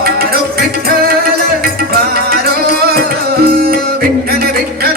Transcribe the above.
ಬಾರೋ ವಿಠಲ ಬಾರೋ ವಿಠಲ ವಿಠಲ.